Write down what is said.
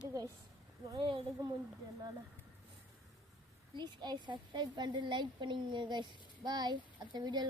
Guys, எடுக்க முடிஞ்சது என்னால். Please guys, subscribe பண்ணிட்டு லைக் பண்ணிங்க கைஸ். பாய், அடுத்த வீடியோவில்.